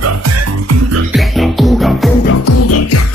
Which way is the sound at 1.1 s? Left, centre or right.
Centre.